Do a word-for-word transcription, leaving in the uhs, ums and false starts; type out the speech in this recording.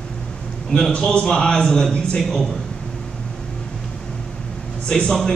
I'm gonna close my eyes and let you take over. Say something.